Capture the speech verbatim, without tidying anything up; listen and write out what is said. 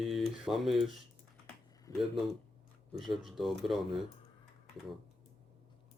I mamy już jedną rzecz do obrony. Kurwa.